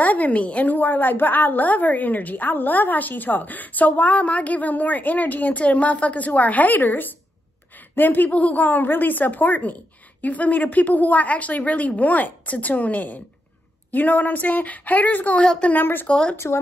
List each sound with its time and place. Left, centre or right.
0.0 s a woman's voice: left
16.1 s speech: centre